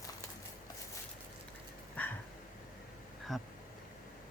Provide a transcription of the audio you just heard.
ครับ